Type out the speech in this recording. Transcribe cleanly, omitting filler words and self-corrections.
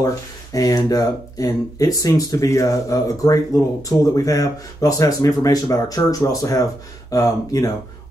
And it seems to be a great little tool that we have. We also have some information about our church. We also have, you know,